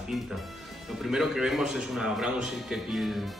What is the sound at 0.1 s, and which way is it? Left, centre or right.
A man's voice, centre.